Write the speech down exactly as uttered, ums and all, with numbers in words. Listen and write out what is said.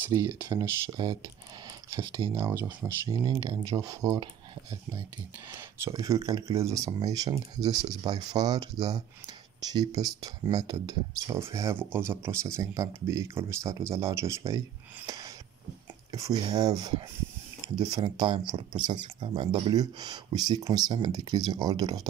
Three, it finished at fifteen hours of machining, and job four at nineteen. So if you calculate the summation, this is by far the cheapest method. So if we have all the processing time to be equal, we start with the largest way. If we have different time for processing time and W, we sequence them in decreasing order of the